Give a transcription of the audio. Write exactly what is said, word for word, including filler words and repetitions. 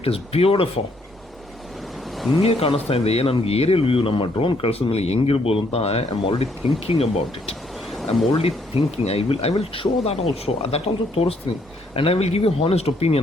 It is beautiful. ಹಿಂಗೆ ಕಾಣಿಸ್ತಾ ಇದೆ ನನಗೆ ಏರಿಯಲ್ ವ್ಯೂ. ನಮ್ಮ ಡ್ರೋನ್ ಕಳ್ಸಿದ ಮೇಲೆ ಹೆಂಗಿರ್ಬೋದು ಅಂತ I am already thinking about it. I am already thinking. I will I will show that also that also ತೋರಿಸ್ತೀನಿ, and I will give you honest opinion.